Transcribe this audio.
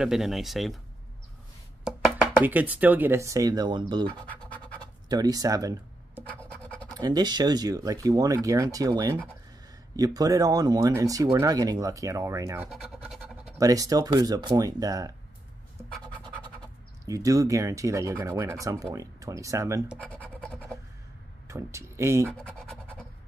Have been a nice save. We could still get a save though on blue. 37. And this shows you, like, you want to guarantee a win. You put it all in one, and see, we're not getting lucky at all right now. But it still proves a point that you do guarantee that you're going to win at some point. 27, 28.